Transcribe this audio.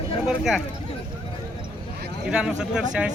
बरं का? 93 70 86.